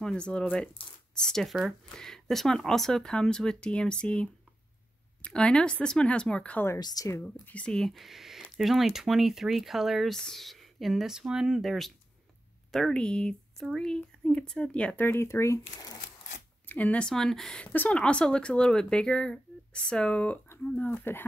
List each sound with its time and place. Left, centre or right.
0.0 s speech: centre
6.9 s speech: left
7.4 s speech: left
7.7 s speech: centre
10.1 s speech: centre
12.7 s speech: centre
15.0 s speech: left
15.2 s speech: left
16.6 s speech: left
17.1 s speech: centre
17.6 s speech: left
17.9 s speech: centre
20.9 s speech: left